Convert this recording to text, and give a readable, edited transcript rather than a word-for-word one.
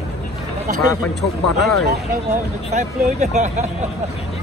បាទបញ្ឈប់បាត់ហើយ ទៅបងខ្សែភ្លើង។